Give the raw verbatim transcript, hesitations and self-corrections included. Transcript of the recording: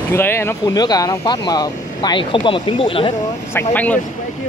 Chú thấy nó phun nước à, nó phát mà tay không có một tiếng bụi nào hết, sạch banh luôn.